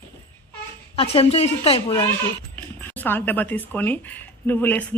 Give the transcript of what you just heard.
ఆ చెంచా తీసిస్తే అయిపోదానికి. సాల్ట్ డబ్బా తీసుకొని నువ్వులు వేస్తుంది.